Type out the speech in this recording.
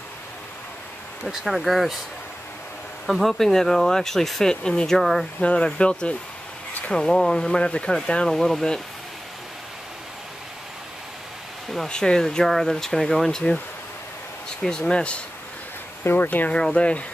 Looks kind of gross. I'm hoping that it'll actually fit in the jar now that I've built it. It's kind of long. I might have to cut it down a little bit. And I'll show you the jar that it's going to go into. Excuse the mess. Been working out here all day.